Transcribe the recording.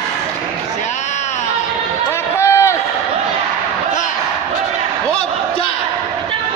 Siap. Fokus. Hop, ja.